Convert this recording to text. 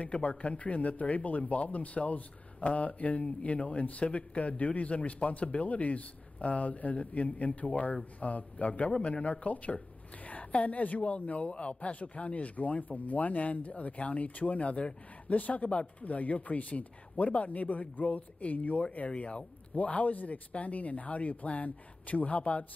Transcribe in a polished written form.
Think of our country and that they're able to involve themselves in civic duties and responsibilities into our government and our culture. And as you all know, El Paso County is growing from one end of the county to another. Let's talk about your precinct. What about neighborhood growth in your area? How is it expanding, and how do you plan to help out